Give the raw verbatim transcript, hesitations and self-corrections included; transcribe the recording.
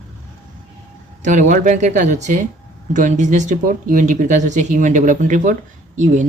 তাহলে ওয়ার্ল্ড ব্যাংকের কাজ হচ্ছে doing business report, ইউএনডিপির কাজ হচ্ছে human development report, UN.